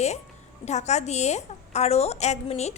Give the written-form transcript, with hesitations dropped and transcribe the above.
ঢাকা দিয়ে আরও 1 মিনিট।